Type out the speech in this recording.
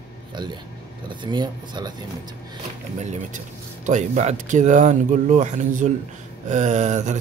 خليها 330 مليمتر. طيب بعد كذا نقول له حننزل.